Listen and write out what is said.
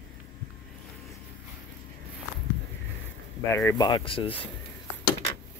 Battery boxes.